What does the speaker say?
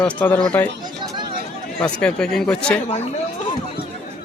ওস্তাদের বেটাই বাসকায় প্যাকিং করছে।